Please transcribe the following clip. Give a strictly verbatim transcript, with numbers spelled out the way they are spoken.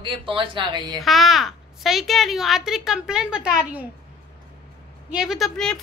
पहुंच कहाँ गई है? हाँ सही कह रही हूँ, आज तेरी कंप्लेंट बता रही हूँ। ये भी तो अपने।